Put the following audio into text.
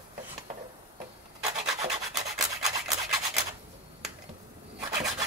(no speech)